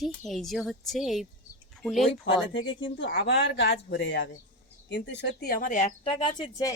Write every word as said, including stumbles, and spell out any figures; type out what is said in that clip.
এই যে হচ্ছে এই ফুলের ওই ফলে থেকে কিন্তু আবার গাছ ভরে যাবে। কিন্তু সত্যি আমার একটা গাছের যে।